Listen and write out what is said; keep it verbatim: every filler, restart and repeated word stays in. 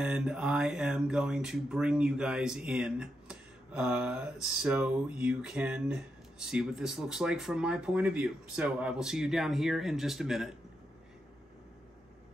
And I am going to bring you guys in uh, so you can see what this looks like from my point of view. So I will see you down here in just a minute.